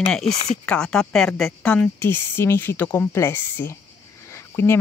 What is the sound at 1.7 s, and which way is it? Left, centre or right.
Speech, left.